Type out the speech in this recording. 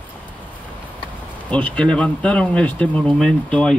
Os que levantaron este monumento hai.